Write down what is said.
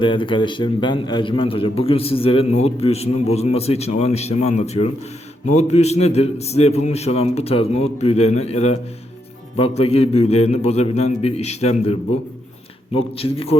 Değerli kardeşlerim, ben Ercüment Hoca. Bugün sizlere nohut büyüsünün bozulması için olan işlemi anlatıyorum. Nohut büyüsü nedir? Size yapılmış olan bu tarz nohut büyülerini ya da baklagil büyülerini bozabilen bir işlemdir bu. Çizgi.